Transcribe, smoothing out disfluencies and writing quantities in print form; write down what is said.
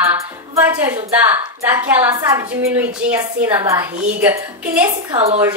Vai te ajudar a dar aquela, sabe, diminuidinha assim na barriga. Porque nesse calor,